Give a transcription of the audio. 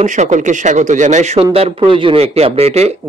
সকলকে স্বাগত জানাই সন্ধ্যার প্রয়োজনীয় একটি আপডেটে।